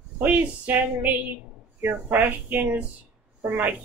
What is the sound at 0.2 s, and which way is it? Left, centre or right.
Speech, right.